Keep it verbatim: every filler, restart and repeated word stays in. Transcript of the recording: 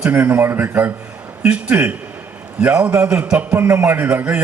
ಯೋಚನೆಯನ್ನು ಮಾಡಬೇಕಾಗ ಇಷ್ಟೇ. ಯಾವುದಾದ್ರೂ ತಪ್ಪನ್ನು ಮಾಡಿದಾಗ.